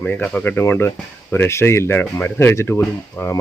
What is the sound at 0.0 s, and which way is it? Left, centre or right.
Speech, left.